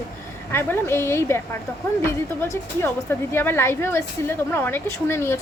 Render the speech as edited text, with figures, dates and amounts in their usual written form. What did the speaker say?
আমি বললাম এই এই ব্যাপার। তখন দিদি তো বলছে কী অবস্থা, দিদি আবার লাইভেও এসেছিলো, তোমরা অনেকে শুনে নিয়েছো।